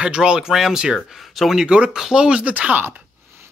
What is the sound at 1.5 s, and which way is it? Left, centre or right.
Speech, right.